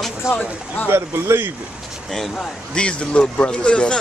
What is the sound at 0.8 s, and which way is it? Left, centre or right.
Speech, right.